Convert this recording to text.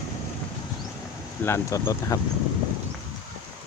ลานจอดรถนะครับ